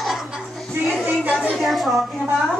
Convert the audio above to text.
Do you think that's what they're talking about?